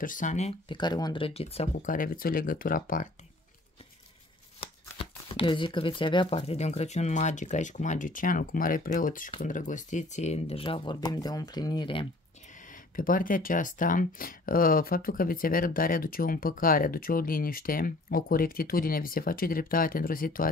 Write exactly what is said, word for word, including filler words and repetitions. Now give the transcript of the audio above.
Persoane pe care o îndrăgiți sau cu care aveți o legătură aparte. Eu zic că veți avea parte de un Crăciun magic aici cu magicianul, cu mare preot și cu îndrăgostiții. Deja vorbim de o împlinire. Pe partea aceasta, faptul că veți avea răbdare aduce o împăcare, aduce o liniște, o corectitudine, vi se face dreptate într-o situație.